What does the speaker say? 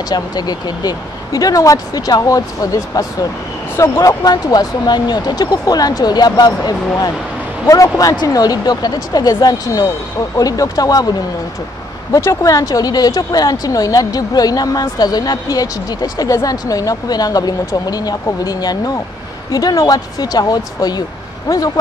Kyamutegekedde. You don't know what future holds for this person. So gwe olwokuba nti wasoma nnyo tekikufuula nti oli above everyone. Gwe olwokuba nti nno oli doctor tekitegeeza nti no oli doctor wa buli muntu. Gwe kyokubeera nti oli leyo, kyokubeera nti no olina degree, olina masters, olina PhD, tekitegeeza nti no olina kubeera nga buli muntu omulinyako bulinya. No, you don't know what future holds for you. Oyinza okuba.